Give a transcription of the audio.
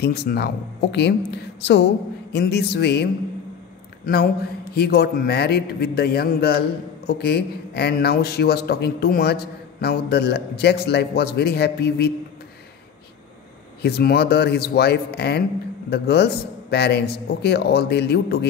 Things now. Okay, so in this way, now he got married with the young girl. Okay, and now she was talking too much. Now the Jack's life was very happy with his mother, his wife and the girl's parents. Okay, all they lived together.